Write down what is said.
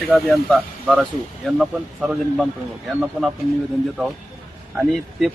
अभियंता धाराशिव यांना पण, सार्वजनिक बांधकाम विभाग यांना पण आपण निवेदन देत आहोत आणि ते.